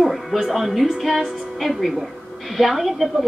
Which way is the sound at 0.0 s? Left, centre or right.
Centre.